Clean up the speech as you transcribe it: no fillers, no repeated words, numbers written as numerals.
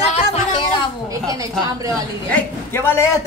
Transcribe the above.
Es que en el chambre, Valeria. Ey, ¿qué vale esto?